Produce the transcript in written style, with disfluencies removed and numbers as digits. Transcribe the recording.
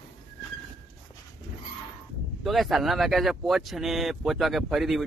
તો કે સાલના વાગ્યા છે 5 અને 5 વાગે ફરીથી.